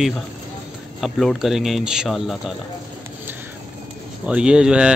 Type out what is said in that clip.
Upload करेंगे इंशाअल्लाह ताला। और ये जो है।